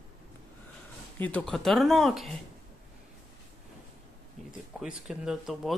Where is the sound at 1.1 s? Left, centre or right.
Centre.